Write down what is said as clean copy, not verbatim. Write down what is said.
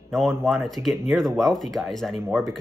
No one wanted to get near the wealthy guys anymore because